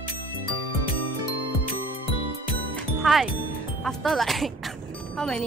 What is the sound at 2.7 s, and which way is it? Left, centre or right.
Music, centre.